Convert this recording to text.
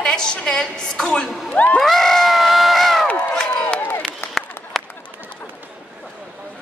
International School.